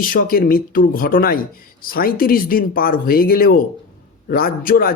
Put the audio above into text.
চিকিৎসকের মৃত্যুর ঘটনায় 37 দিন পার হয়ে গেলেও রাজ্য।